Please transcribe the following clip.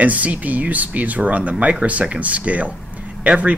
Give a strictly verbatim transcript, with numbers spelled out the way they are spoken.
and C P U speeds were on the microsecond scale, every